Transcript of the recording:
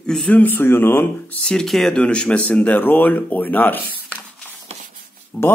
Üzüm suyunun sirkeye dönüşmesinde rol oynar.